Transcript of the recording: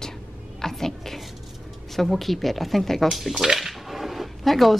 I think. So we'll keep it. I think that goes to the grill. That goes.